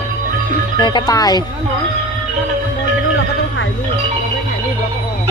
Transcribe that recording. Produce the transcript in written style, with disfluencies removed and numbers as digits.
ในกระต่าย ถ้าเราเดินไปนู่นเราก็ต้องถ่ายรูปเราไม่ถ่ายรูปเราก็ออก